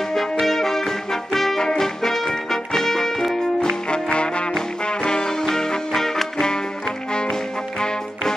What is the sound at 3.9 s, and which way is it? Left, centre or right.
Music, left.